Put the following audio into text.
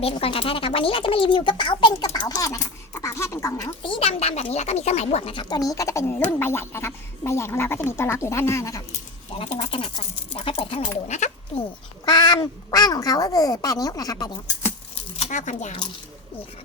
เบสอุปกรณ์การแพทย์นะครับวันนี้เราจะมารีวิวกระเป๋าเป็นกระเป๋าแพทย์นะครับกระเป๋าแพทย์เป็นกล่องหนังสีดำๆแบบนี้แล้วก็มีเครื่องหมายบวกนะครับตัวนี้ก็จะเป็นรุ่นใบใหญ่นะครับใบใหญ่ของเราก็จะมีตัวล็อกอยู่ด้านหน้านะครับเดี๋ยวเราจะวัดขนาดก่อนเดี๋ยวค่อยเปิดข้างในดูนะครับนี่ความกว้างของเขาก็คือ8นิ้วนะครับ8นิ้ว แล้วก็ความยาวนี่ค่ะ